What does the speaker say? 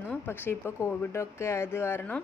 പക്ഷേ ഇപ്പോൾ കോവിഡൊക്കെ ആയത് കാരണം.